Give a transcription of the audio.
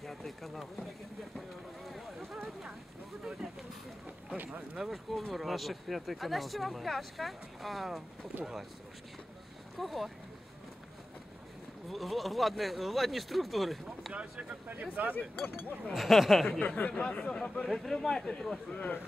П'ятий канал. Доброго дня. Куди йдете? На Верховну Раду. Наших п'ятий канал А на що вам знімає. пляшка? А, попугать трошки. Кого? Владні структури. Ви тримайте трошки.